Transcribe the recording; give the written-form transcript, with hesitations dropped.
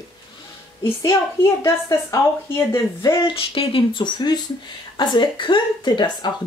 Ich sehe auch hier, dass das auch hier, der Welt steht ihm zu Füßen. Also er könnte das auch.